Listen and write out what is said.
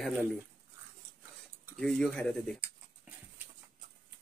खान लु। यो खाएर त देख।